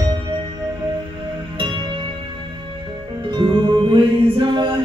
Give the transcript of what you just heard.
Your ways are.